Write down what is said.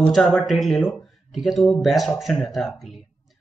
2-4 बार trade ले लो, ठीक है, तो बेस्ट ऑप्शन रहता है आपके लिए।